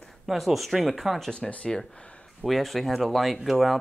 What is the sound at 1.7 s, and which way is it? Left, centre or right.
Speech, centre.